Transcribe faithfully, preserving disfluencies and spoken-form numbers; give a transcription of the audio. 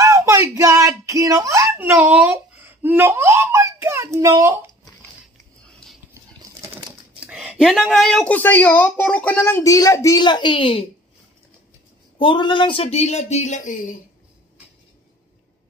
Oh my God, Kino. Oh, no. No. Oh my God, no. Yan ang ayaw ko sa'yo. Puro ka na lang dila-dila eh. Puro na lang sa dila-dila eh.